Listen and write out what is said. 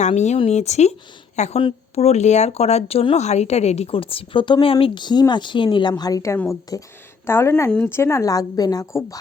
নামিয়েও নিয়েছি। এখন পুরো লেয়ার করার জন্য হাঁড়িটা রেডি করছি। প্রথমে আমি ঘি মাখিয়ে নিলাম হাঁড়িটার মধ্যে, তাহলে না নিচে না লাগবে না, খুব।